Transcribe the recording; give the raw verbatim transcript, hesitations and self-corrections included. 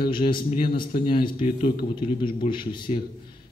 Также я смиренно склоняюсь перед той, кого Ты любишь больше всех.